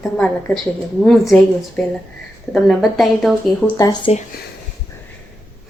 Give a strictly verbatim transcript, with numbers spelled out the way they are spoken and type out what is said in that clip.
ધમાલ કરશે એટલે હું જ જઈ ગયો છું પહેલાં. તો તમને બતાવી દઉં કે હુતા છે.